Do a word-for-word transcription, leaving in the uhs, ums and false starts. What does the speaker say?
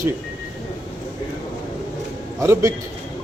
Arabic.